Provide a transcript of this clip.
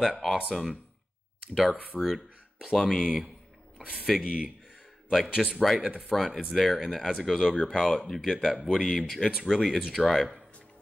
That awesome dark fruit, plummy, figgy, like just right at the front is there. And then as it goes over your palate, you get that woody, it's dry.